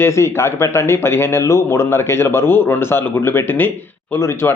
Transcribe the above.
చేసి కాకి పెట్టండి. 15 నెలలు, 3.5 కేజీల బరువు, 2 సార్లు గుడ్లు పెట్టింది. Full rich.